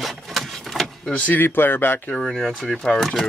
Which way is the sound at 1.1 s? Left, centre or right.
Left.